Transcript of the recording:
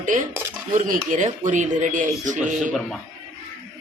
முருங்கைக்கீரை பொரியல் ரெடி ஆயிடுச்சு. சூப்பர் சூப்பர்மா.